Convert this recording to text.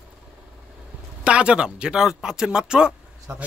তাজা দাম, যেটা পাচ্ছেন মাত্র।